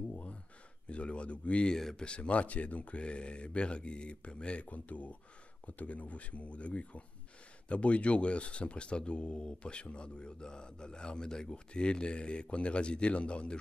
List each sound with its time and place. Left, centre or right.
0.8 s speech: left
3.0 s speech: left
4.6 s speech: left